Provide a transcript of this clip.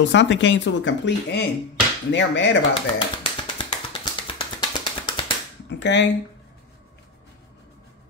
Something came to a complete end, and they're mad about that. Okay.